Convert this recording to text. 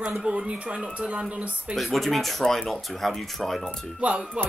Around the board and you try not to land on a space. But what do you mean try not to? How do you try not to? Well,